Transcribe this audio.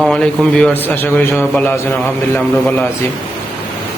আলাইকুম ভিউয়ার্স, আশা করি সবাই ভালো আছেন। আলহামদুলিল্লাহ, আমরা ভালো আছি।